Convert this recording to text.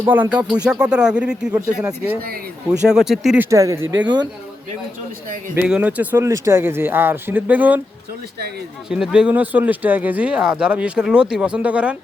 বলেন তো পুঁইশাক কত টাকা করে বিক্রি করতেছেন আজকে? পুঁইশাক হচ্ছে 30 টাকা কেজি। বেগুন? বেগুন হচ্ছে 40 টাকা কেজি। আর সিনেত বেগুন? 40 টাকা কেজি। সিনেত বেগুন হচ্ছে 40 টাকা কেজি। আর যারা বিশেষ করে লতি পছন্দ করেন।